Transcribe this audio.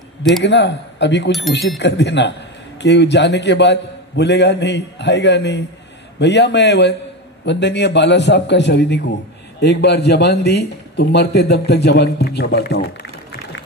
देखना, अभी कुछ घोषित कर देना कि जाने के बाद बोलेगा नहीं, आएगा नहीं। भैया, मैं वंदनीय बाला साहब का सैनिक हूँ। एक बार जबान दी तो मरते दम तक जबान संभालता हूँ।